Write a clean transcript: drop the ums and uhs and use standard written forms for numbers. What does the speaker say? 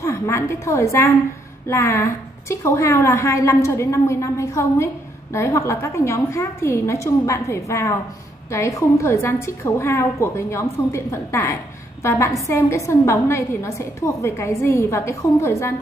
Thỏa mãn cái thời gian là trích khấu hao là 25 cho đến 50 năm hay không ấy. Đấy, hoặc là các cái nhóm khác thì nói chung bạn phải vào cái khung thời gian trích khấu hao của cái nhóm phương tiện vận tải và bạn xem cái sân bóng này thì nó sẽ thuộc về cái gì và cái khung thời gian.